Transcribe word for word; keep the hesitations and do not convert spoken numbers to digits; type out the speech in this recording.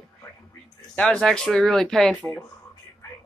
That was actually really painful.